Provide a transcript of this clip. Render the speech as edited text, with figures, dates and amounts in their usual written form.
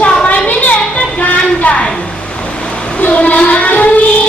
সবাই মিলে একটা গান গাই। সোনা।